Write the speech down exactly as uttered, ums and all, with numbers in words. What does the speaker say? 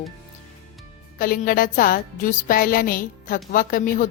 कलिंगडाचा juice प्यायल्याने थकवा कमी होतो.